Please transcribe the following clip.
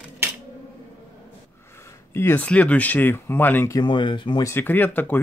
И следующий маленький мой секрет такой.